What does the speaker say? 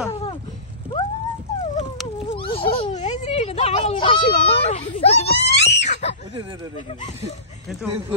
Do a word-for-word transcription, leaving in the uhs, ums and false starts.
কিন্তু।